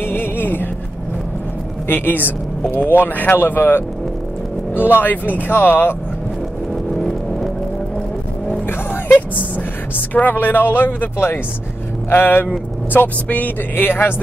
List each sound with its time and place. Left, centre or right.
0.0 s music: left
1.9 s speech: left
6.7 s vehicle: centre
10.1 s speech: left
12.1 s speech: left
13.3 s speech: left
13.8 s speech: left